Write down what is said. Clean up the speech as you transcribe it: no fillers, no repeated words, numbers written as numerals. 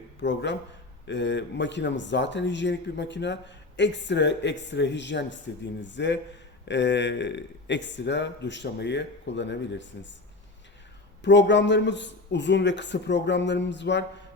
Program. Makinamız zaten hijyenik bir makine. Ekstra ekstra hijyen istediğinizde ekstra duşlamayı kullanabilirsiniz. Programlarımız uzun ve kısa programlarımız var.